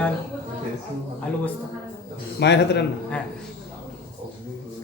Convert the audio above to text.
আলু পোস্ত। মায়ের হাতে রান্না? হ্যাঁ।